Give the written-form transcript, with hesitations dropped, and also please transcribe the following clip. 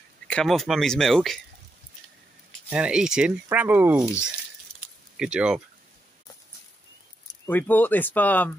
Come off mummy's milk and eating brambles. Good job. We bought this farm.